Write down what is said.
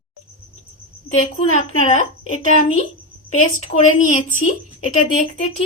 দেখুন আপনারা, এটা আমি পেস্ট করে নিয়েছি। এটা দেখতে ঠিক।